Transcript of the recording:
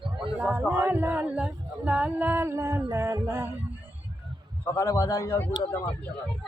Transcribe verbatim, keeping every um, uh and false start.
লা লা লা লা লা লা লা লা। সকালে বাজার নিয়ে যাওয়ার ফুলটার দাম আশি টাকা।